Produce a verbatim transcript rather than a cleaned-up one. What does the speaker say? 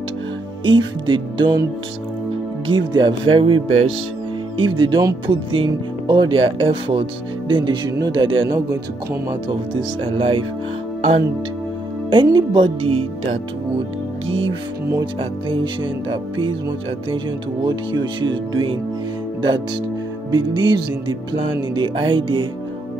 If they don't give their very best, if they don't put in all their efforts, then they should know that they are not going to come out of this alive. And anybody that would give much attention, that pays much attention to what he or she is doing, that believes in the plan, in the idea.